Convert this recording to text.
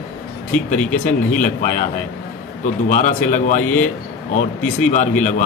ठीक तरीके से नहीं लग पाया है, तो दोबारा से लगवाइए और तीसरी बार भी लगवा।